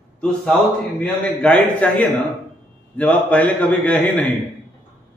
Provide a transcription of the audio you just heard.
तो south India में guide चाहिए ना, जब आप पहले कभी गए ही नहीं।